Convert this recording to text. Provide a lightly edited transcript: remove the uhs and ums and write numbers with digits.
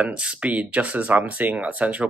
speed, just as I'm seeing at Central.